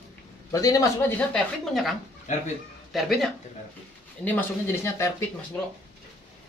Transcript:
Berarti ini masuknya jenisnya terpit ya, Kang? Terpit. Terpitnya? Terpit. Ini masuknya jenisnya terpit, Mas Bro.